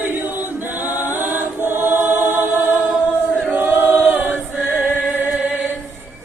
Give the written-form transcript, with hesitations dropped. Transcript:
На морозе.